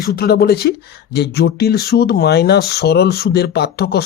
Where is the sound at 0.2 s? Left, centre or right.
Left.